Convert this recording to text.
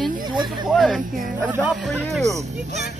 She wants to play. That's not for you.